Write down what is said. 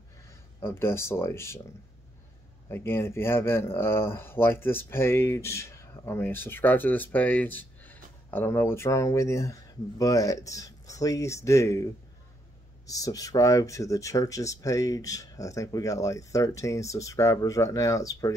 of desolation. Again, if you haven't liked this page, I mean, subscribe to this page, I don't know what's wrong with you, but please do subscribe to the church's page. I think we got like 13 subscribers right now. It's pretty